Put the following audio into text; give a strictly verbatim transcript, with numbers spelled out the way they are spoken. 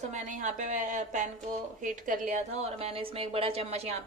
तो मैंने यहाँ पे पैन को हीट कर लिया था और मैंने इसमें एक बड़ा चम्मच यहाँ।